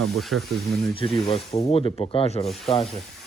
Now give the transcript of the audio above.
Або ще хтось з менеджерів вас поводить, покаже, розкаже.